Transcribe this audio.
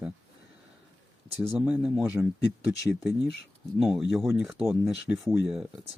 Ці замини, можемо підточити ніж. Ну, його ніхто не шліфує.